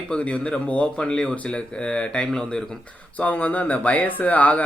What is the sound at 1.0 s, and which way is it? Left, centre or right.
Speech, centre.